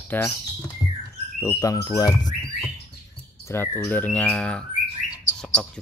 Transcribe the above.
Ada lubang buat jerat ulirnya sekok.